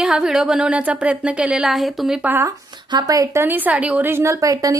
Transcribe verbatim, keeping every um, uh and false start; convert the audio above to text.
हा व्हिडिओ बनवण्याचा प्रयत्न केलेला आहे. तुम्ही पहा, हा पैठणी साडी, ओरिजिनल पैठणी.